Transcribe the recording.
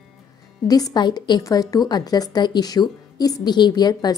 Despite effort to address the issue, his behavior